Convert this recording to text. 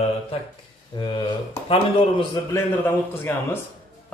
Так, pomidorimizni blenderdan o'tkazganmiz.